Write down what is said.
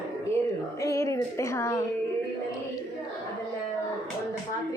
ಏರಿರುತ್ತೆ. ಏರಿರುತ್ತೆ, ಹಾಂ. ಏರಿನಲ್ಲಿ ಅದನ್ನು ಒಂದು ಪಾತ್ರೆ.